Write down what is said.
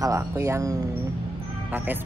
Kalau aku yang pakai.